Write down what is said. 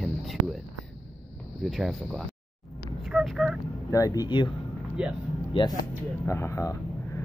Him to it. Let's go try on some glasses. Skirt, skirt. Did I beat you? Yes. Yes? Yes. Ha ha ha.